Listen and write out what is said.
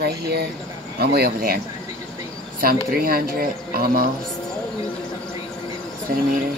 Right here, I'm way over there. So I'm 300 almost centimeters.